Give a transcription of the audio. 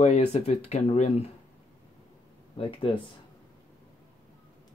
Way is if it can run like this.